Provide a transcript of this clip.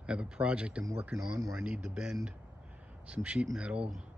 I have a project I'm working on where I need to bend some sheet metal.